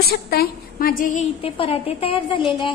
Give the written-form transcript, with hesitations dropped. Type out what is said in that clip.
शकताय माझे हे इथे पराठे तयार झालेले.